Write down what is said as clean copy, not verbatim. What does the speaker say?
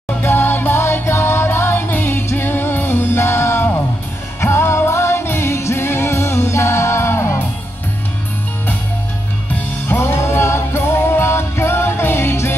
God, my God, I need you now. How I need you now. Oh, rock of ages.